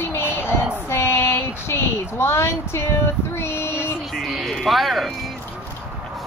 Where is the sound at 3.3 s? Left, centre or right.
Left.